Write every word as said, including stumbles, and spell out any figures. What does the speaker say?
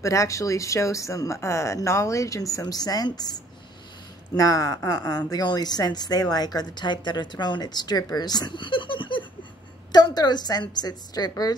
But actually show some uh, knowledge and some sense. Nah, uh-uh. The only sense they like are the type that are thrown at strippers. Don't throw sense at strippers.